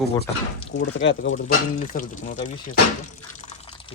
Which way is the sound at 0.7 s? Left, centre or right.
Left.